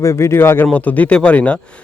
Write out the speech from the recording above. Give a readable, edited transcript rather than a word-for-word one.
Video আগের মতো দিতে পারি না।